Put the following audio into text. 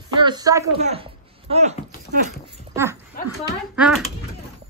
You're a psychopath. That's fine.